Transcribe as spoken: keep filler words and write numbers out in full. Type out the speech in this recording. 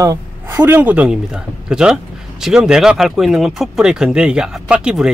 후륜 구동입니다. 그죠? 지금 내가 밟고 있는 건 풋 브레이크인데 이게 앞바퀴 브레이크.